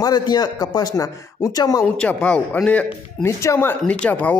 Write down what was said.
અમારે ત્યાં કપાસના ઊંચામાં ઊંચા ભાવ અને નીચામાં નીચા ભાવો.